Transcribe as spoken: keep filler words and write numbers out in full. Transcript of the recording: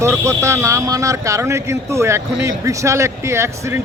সতর্কতা না মানার কারণে কিন্তু এখনই বিশাল একটি অ্যাক্সিডেন্ট।